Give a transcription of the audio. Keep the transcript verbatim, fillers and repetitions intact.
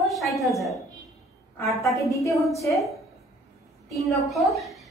ষাট হাজার, আর তাকে দিতে হচ্ছে তিন লক্ষ।